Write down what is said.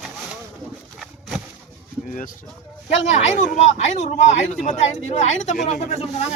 கேளுங்க. 500 ரூபா, 500 ரூபா, 510, 520, 550 ரூபா. உங்க பேர் சொல்லுங்க, வாங்க.